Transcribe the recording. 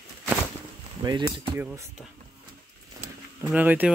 বাইরের কি অবস্থা তোমরা কইতে।